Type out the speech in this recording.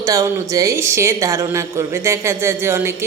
অনুযায়ী সে ধারণা করবে। দেখা যায় যে অনেকে।